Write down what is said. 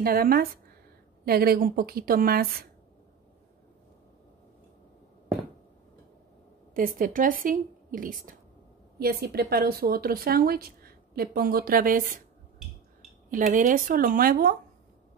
Nada más, le agrego un poquito más de este dressing y listo. Y así preparo su otro sándwich. Le pongo otra vez el aderezo, lo muevo.